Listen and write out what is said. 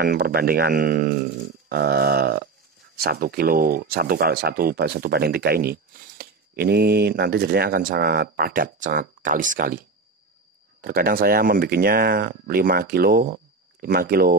Perbandingan 1 kilo 1 banding 3 ini nanti jadinya akan sangat padat, sangat kalis sekali. Terkadang saya membikinnya 5 kilo, 5 kilo.